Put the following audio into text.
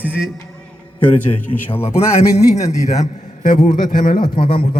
Sizi görəcəyik inşallah. Buna əminliklə deyirəm və burada təməli atmadan buradan.